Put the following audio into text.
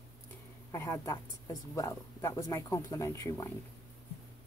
I had that as well. That was my complimentary wine.